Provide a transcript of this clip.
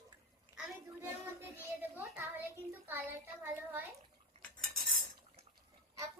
আমি দুধের মধ্যে দিয়ে দেবো, তাহলে কিন্তু কালারটা ভালো হয়। এখন।